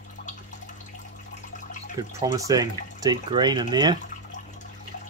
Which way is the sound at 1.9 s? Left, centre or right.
Centre.